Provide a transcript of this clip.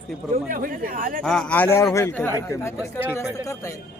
प्रमाणे. हा, आल्यावर होईल काहीतरी कमी. ठीक आहे. करता येईल.